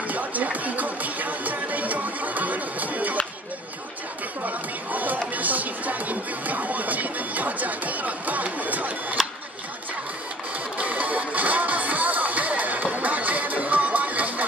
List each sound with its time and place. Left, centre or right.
0.1 s music: right
4.4 s music: right
10.8 s music: right